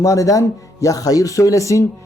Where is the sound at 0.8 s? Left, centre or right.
Left.